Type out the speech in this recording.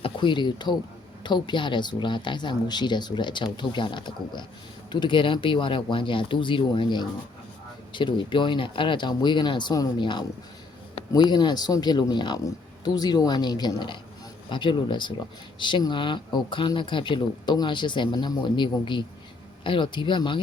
အခွေတွေထုတ်ထုတ်ပြတယ်ဆိုတာတိုက်ဆိုင်မှုရှိတယ်ဆိုတဲ့အချက်ကိုထုတ်ပြတာတကူပဲ။သူတကယ်တမ်းပေးသွားတဲ့1ကျန်201ကျန်ကြီးချစ်တို့ပြောရင်းနဲ့အဲ့ဒါကြောင့်မွေးကနစွန့်လို့မရဘူး။မွေးကနစွန့်ပစ်လို့မရဘူး။201ကျန်ဖြစ်နေတယ်ဘာဖြစ်လို့လဲဆိုတော့85ဟိုခါနက်ခတ်ဖြစ်လို့380မနက်မို့နေကုန်ကြီးအဲ့တော့ဒီဘက်မာ။